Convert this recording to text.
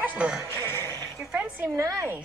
Your friends seem nice.